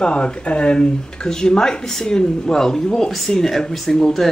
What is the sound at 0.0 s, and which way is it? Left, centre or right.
Speech, left.